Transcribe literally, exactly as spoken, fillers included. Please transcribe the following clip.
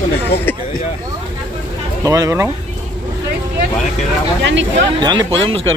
Con el coco quedé ya. ¿No van a ver, no? ¿Van a querer agua? Ya ni podemos. Ya ni podemos cargar.